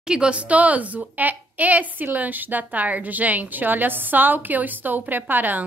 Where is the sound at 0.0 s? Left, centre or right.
Centre.